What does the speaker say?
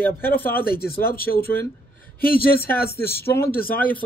a pedophile. They just love children. He just has this strong desire for